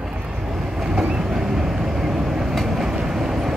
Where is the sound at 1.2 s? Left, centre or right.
Centre.